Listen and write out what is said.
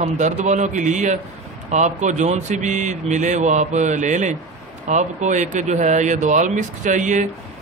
हमदर्द वालों की ली है, आपको जोन सी भी मिले वो आप ले लें। आपको एक जो है ये दवाल मिस्क चाहिए।